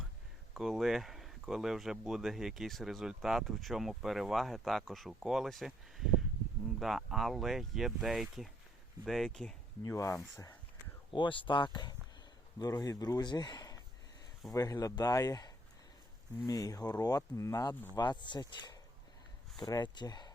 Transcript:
Коли вже буде якийсь результат, в чому переваги, також у Колесі. Да, але є деякі нюанси. Ось так, дорогі друзі, виглядає мій город на 23.